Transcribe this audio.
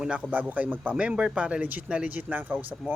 Muna ako bago kayo magpa-member para legit na legit na ang kausap mo.